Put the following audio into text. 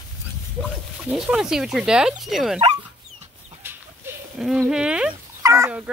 You just want to see what your dad's doing. Mm-hmm.